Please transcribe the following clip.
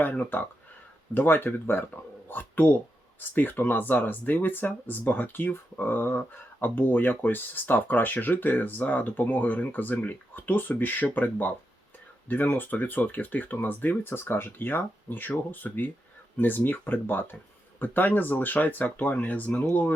Реально так. Давайте відверто. Хто з тих, хто нас зараз дивиться, збагатів або якось став краще жити за допомогою ринку землі? Хто собі що придбав? 90% тих, хто нас дивиться, скажуть: "Я нічого собі не зміг придбати". Питання залишається актуальним як з минулого.